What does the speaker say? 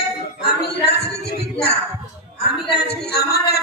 আমি রাজনীতিবিদ না, আমার।